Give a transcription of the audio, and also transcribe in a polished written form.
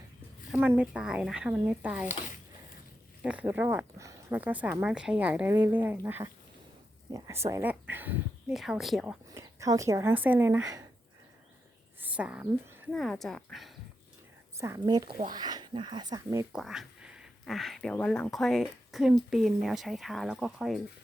ถ้ามันไม่ตายนะ ถ้ามันไม่ตาย ก็คือรอด แล้วก็สามารถขยายได้เรื่อยๆนะคะ เนี่ยสวยแหละ นี่เขาเขียวเขาเขียวทั้งเส้นเลยนะ น่าจะ3 เมตรกว่านะคะ3 เมตรกว่า อ่ะ เดี๋ยววันหลังค่อยขึ้นปีนแนวชายคาแล้วก็ค่อย